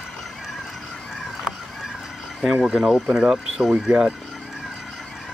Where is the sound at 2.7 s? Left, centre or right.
Centre.